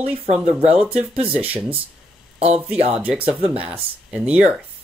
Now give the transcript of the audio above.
From the relative positions of the objects of the mass and the Earth.